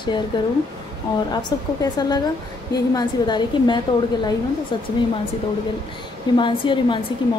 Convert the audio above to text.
Share करूँ। और आप सबको कैसा लगा? ये हिमांशी बता रही कि मैं तोड़ के लाई हूँ, तो सच में हिमांशी तोड़ के, हिमांशी और हिमांशी की।